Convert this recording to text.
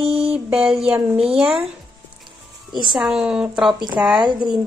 Bella Mia, isang tropical green.